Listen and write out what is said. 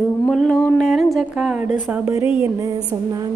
முள்ளும் நிறைஞ்ச காடு சபரி என்ன சொன்னாங்க.